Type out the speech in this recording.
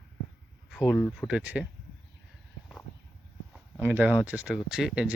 ফুল ফুটেছে। আমি দেখানোর চেষ্টা করছি। এই যে।